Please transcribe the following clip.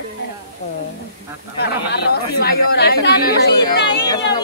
Está linda ella.